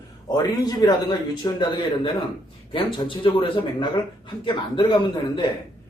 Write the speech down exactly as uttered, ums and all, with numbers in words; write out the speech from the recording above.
어린이집이라든가 유치원이라든가 이런 데는 그냥 전체적으로 해서 맥락을 함께 만들어가면 되는데.